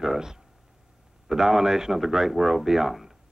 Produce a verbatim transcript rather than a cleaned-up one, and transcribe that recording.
To us the domination of the great world beyond.